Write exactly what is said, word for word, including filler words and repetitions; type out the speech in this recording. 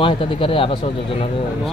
ହିତାଧିକାରୀ ଆବାସ ଯୋଜନାରେ।